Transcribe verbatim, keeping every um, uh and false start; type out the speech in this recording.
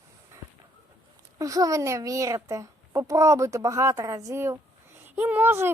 Якщо ви не вірите, попробуйте багато разів. І може.